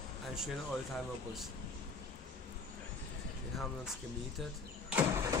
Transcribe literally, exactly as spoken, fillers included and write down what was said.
Ein schöner Oldtimer-Bus. Den haben wir uns gemietet.